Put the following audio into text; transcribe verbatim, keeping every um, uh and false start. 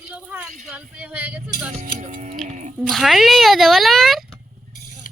Kilo ভাত জল পেয়ে হয়ে গেছে দশ কিলো। ভালো নেই ওদের বলো আমার।